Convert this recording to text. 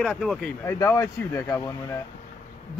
هاتنەوەکەی من. ئەی داوای چی لێکا بۆ نمونە؟